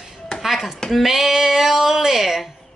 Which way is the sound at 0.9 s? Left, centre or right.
Centre.